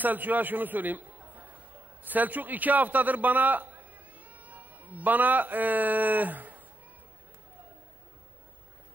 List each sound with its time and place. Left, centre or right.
0.0 s a man's voice: right